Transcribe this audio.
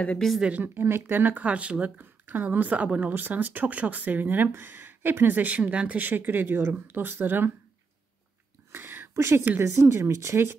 De bizlerin emeklerine karşılık kanalımıza abone olursanız çok çok sevinirim. Hepinize şimdiden teşekkür ediyorum dostlarım. Bu şekilde zincirimi çektim.